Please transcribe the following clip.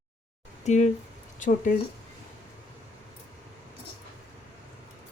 तीळ छोटे.